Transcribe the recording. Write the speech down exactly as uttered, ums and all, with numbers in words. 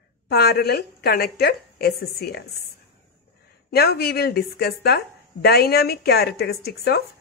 Parallel connected S C Rs. Now we will discuss the dynamic characteristics of